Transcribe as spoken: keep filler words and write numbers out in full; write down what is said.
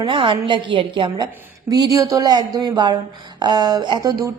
না, আনলাকি আর কি আমরা। ভিডিও তোলা একদমই বারণ, এত দূর।